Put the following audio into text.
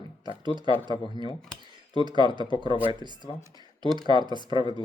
Так, тут карта вогню, тут карта покровительства, тут карта справедливості.